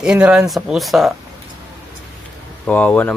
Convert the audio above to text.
And run sa pusa. Kawawa naman.